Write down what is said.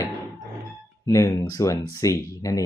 1 ส่วน 4 นั่นเอง